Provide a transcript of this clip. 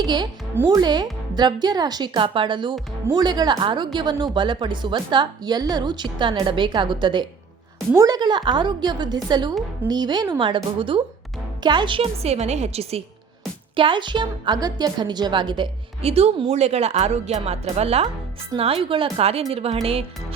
ಹೀಗೆ ಮೂಳೆ ದ್ರವ್ಯರಾಶಿ ಕಾಪಾಡಲು, ಮೂಳೆಗಳ ಆರೋಗ್ಯವನ್ನು ಬಲಪಡಿಸುವತ್ತ ಎಲ್ಲರೂ ಚಿತ್ತ ನೆಡಬೇಕಾಗುತ್ತದೆ. ಮೂಳೆಗಳ ಆರೋಗ್ಯ ವೃದ್ಧಿಸಲು ನೀವೇನು ಮಾಡಬಹುದು? ಕ್ಯಾಲ್ಸಿಯಂ ಸೇವನೆ ಹೆಚ್ಚಿಸಿ. ಕ್ಯಾಲ್ಸಿಯಂ ಅಗತ್ಯ ಖನಿಜವಾಗಿದೆ. ಇದು ಮೂಳೆಗಳ ಆರೋಗ್ಯ ಮಾತ್ರವಲ್ಲ, ಸ್ನಾಯುಗಳ ಕಾರ್ಯನಿರ್ವಹಣೆ.